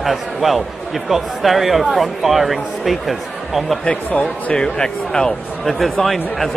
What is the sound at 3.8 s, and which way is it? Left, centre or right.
Speech, left.